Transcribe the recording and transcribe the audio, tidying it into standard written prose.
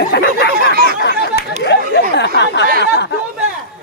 தூப.